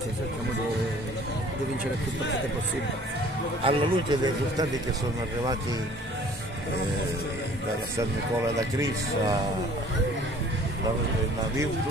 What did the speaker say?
Cerchiamo di vincere più partite possibile. Alla luce dei risultati che sono arrivati dalla San Nicola da Crissa, la Virtus.